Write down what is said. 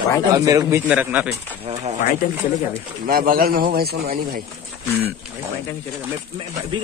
और मेरे को बीच में रखना पे। पानी टंकी चलेगा अभी। मैं बगल में हूँ भाई, सोनवानी भाई। पानी टंकी चलेगा। मैं।